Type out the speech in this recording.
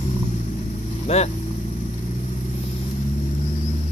Matt.